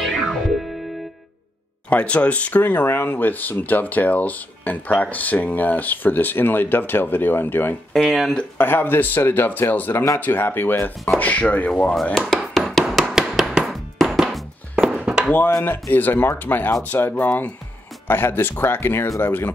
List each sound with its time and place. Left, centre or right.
0.0 s music: centre
1.9 s speech: centre
7.9 s speech: centre
8.5 s speech: left
11.9 s speech: centre
12.7 s music: centre
14.8 s chop: centre
15.6 s speech: left
19.0 s speech: left